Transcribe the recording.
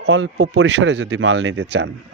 অল্প পরিসরে যদি মাল নিতে চান।